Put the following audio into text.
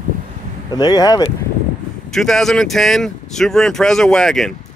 And there you have it. 2010 Subaru Impreza wagon.